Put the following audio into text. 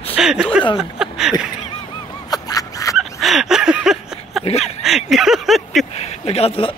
Ito lang. Nag-ato.